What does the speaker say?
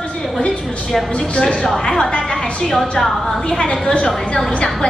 就是我是主持人，不是歌手，还好大家还是有找厉害的歌手们，像李想慧。